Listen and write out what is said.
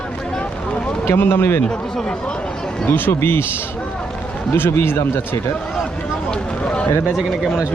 কেমন দাম নেবেন? 220। 220 দাম যাচ্ছে এটার। এটা বেচা কিনা কেমন আসবে?